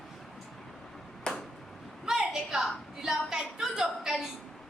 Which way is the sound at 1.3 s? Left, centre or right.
Centre.